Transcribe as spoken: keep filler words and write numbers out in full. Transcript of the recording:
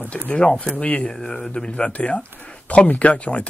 Déjà en février deux mille vingt et un, trois mille cas qui ont été